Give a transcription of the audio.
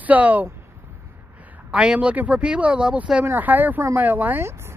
So, I am looking for people that are level 7 or higher for my alliance.